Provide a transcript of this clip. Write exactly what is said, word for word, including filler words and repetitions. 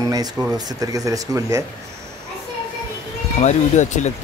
हमने इसको व्यवस्थित तरीके से रेस्क्यू कर लिया है। हमारी वीडियो अच्छी लगती।